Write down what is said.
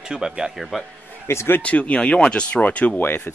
Tube I've got here, but it's good to, you know, you don't want to just throw a tube away if